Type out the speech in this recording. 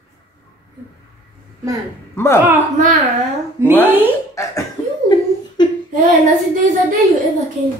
Mom. Mom. Mom. Me? You. Hey, na see, there's a day you ever came.